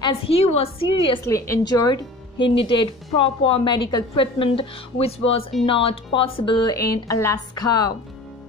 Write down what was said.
As he was seriously injured, he needed proper medical treatment, which was not possible in Alaska.